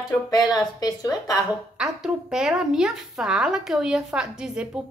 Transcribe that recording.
Atropela as pessoas é carro. Atropela a minha fala que eu ia dizer pro